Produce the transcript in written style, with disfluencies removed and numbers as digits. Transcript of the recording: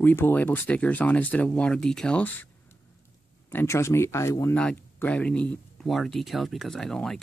Reprolabel stickers on instead of water decals. And trust me, I will not grab any water decals because I don't like